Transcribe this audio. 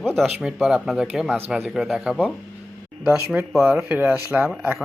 10 minute পর আপনাদেরকে মাছ ভাজি করে দেখাবো। 10 মিনিট পর ফিরে আসলাম। এখন।